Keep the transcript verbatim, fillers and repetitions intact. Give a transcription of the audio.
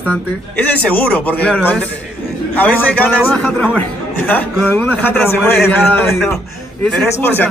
Bastante. Es el seguro, porque contra- Claro, es- a veces ganas. con, Con alguna jatra muere. Con alguna jatra muere, Jatra se muere, ya, pero, pero es por si